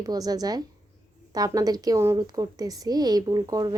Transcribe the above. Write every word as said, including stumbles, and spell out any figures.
বোঝা যায়। তা আপনাদেরকে অনুরোধ করতেছি, এই ভুল করবেন।